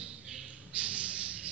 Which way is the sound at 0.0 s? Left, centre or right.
Centre.